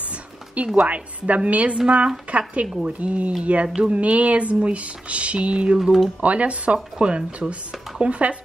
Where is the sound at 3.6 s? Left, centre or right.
Right.